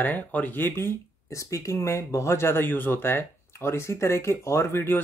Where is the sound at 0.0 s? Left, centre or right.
Centre.